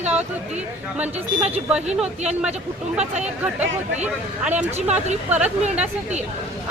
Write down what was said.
गावात होती, म्हणजेच ती माझी बहीण होती आणि माझ्या कुटुंबाचा एक घटक होती. आणि आमची माधुरी परत मिळण्यासाठी.